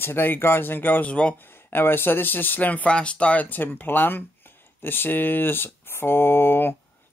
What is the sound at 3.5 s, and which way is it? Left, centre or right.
Speech, left.